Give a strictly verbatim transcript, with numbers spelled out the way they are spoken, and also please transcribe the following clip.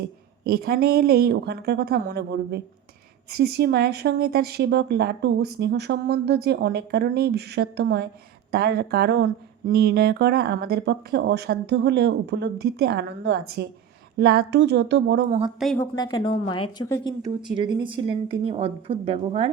এখানে এলেই ওখানকার কথা মনে পড়বে। শ্রী শ্রী মায়ের সঙ্গে তার সেবক লাটু স্নেহ সম্বন্ধ যে অনেক কারণেই বিশেষত্বময়, তার কারণ নির্ণয় করা আমাদের পক্ষে অসাধ্য হলেও উপলব্ধিতে আনন্দ আছে। লাটু যত বড় মহাত্মাই হোক না কেন, মায়ের চোখে কিন্তু চিরদিনই ছিলেন তিনি অদ্ভুত ব্যবহার।